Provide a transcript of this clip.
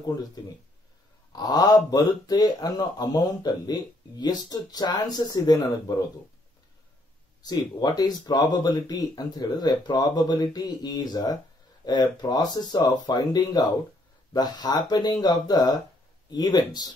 ಅನ್ಕೊಂಡಿರ್ತೀನಿ. ಆ ಬರುತ್ತೆ ಅನ್ನೋ ಅಮೌಂಟ್ ಅಲ್ಲಿ ಎಷ್ಟು ಚಾನ್ಸಸ್ ಇದೆ ನನಗೆ ಬರೋದು? See, what is probability ಅಂತ ಹೇಳಿದ್ರೆ, probability is a process of finding out the happening of the events.